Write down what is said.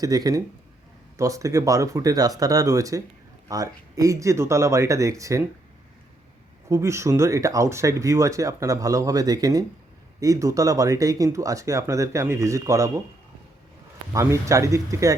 দেখে নিন, 10 থেকে 12 ফুটের রাস্তাটা রয়েছে। আর এই যে দোতলা বাড়িটা দেখছেন, খুবই সুন্দর। এটা আউটসাইড ভিউ আছে, আপনারা ভালোভাবে দেখে নিন। এই দোতলা বাড়িটাই কিন্তু আজকে আপনাদেরকে আমি ভিজিট করাবো। আমি চারিদিক থেকে।